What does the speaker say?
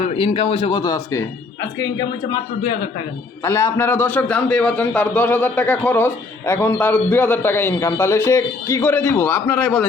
Income হয়েছে কত আজকে? আজকে ইনকাম হচ্ছে মাত্র 2000 টাকা। তাহলে আপনারা দর্শক জানতেই পারছেন, তার 10,000 টাকা খরচ, এখন তার 2000 টাকা ইনকাম। তাহলে সে কি করে দিব আপনারাই বলেন।